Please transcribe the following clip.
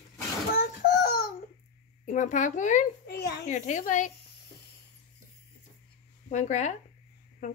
Popcorn. You want popcorn? Yes. Here, take a bite. One grab.